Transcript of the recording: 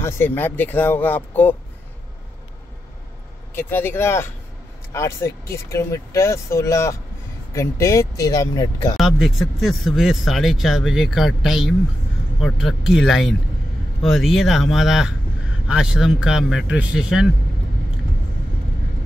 यहाँ से मैप दिख रहा होगा आपको, कितना दिख रहा, 821 किलोमीटर 16 घंटे 13 मिनट का। आप देख सकते हैं सुबह 4:30 बजे का टाइम और ट्रक की लाइन। और ये रहा हमारा आश्रम का मेट्रो स्टेशन।